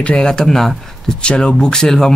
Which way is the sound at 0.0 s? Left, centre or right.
Centre.